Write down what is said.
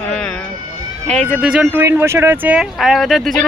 এই যে দুজন টুইন বসে রয়েছে, আর ওদের দুজন।